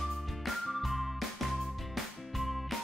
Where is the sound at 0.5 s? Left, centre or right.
Centre.